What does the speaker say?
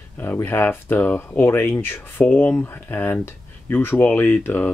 We have the orange foam and usually the